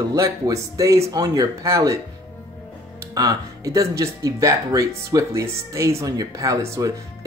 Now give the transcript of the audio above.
Delectable. It stays on your palate. It doesn't just evaporate swiftly. It stays on your palate, so it